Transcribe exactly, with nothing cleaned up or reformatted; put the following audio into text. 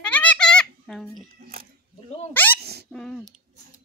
Um. Bulong. Mm.